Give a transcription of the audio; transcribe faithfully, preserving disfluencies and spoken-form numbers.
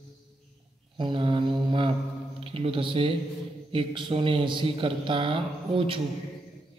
ખૂણાનું માપ કેટલું થશે? એકસો ને એંસી કરતાં ઓછું.